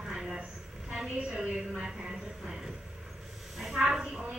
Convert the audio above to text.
Behind us, 10 days earlier than my parents had planned. My cat was the only